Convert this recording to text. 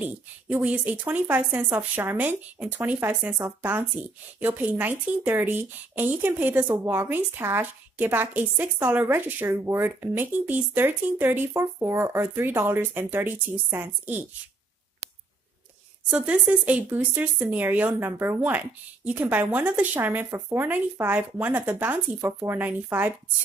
You will use a 25 cents off Charmin and 25 cents off Bounty. You'll pay $19.30, and you can pay this with Walgreens cash, get back a $6 register reward, making these $13.30 for 4 or $3.32 each. So this is a booster scenario number 1. You can buy one of the Charmin for $4.95, one of the Bounty for $4.95,